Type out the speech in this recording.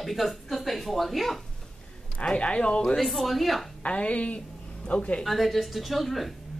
Because they fall here. I always... They fall here. Okay. And they're just the children.